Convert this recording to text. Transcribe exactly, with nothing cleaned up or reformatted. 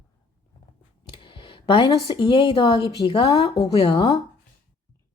마이너스 이에이 더하기 b가 오고요.